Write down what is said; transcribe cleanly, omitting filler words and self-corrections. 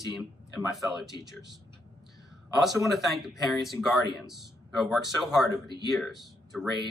Team and my fellow teachers. I also want to thank the parents and guardians who have worked so hard over the years to raise